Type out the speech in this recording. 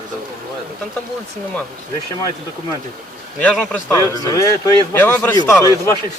Там вулиці немає. Ви ще маєте документи. Ну, я ж вам представився. Ви, то є з ваших Я вам представив. слів, то є з ваших.